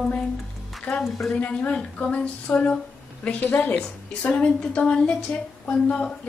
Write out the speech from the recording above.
Comen carne, proteína animal, comen solo vegetales y solamente toman leche cuando